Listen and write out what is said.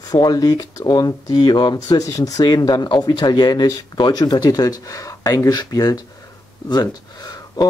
Vorliegt und die zusätzlichen Szenen dann auf Italienisch, deutsch untertitelt, eingespielt sind.